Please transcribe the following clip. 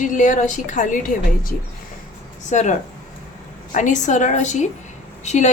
Layer अशी खाली ठेवायची सरळ आणि सरळ अशी शिलाई.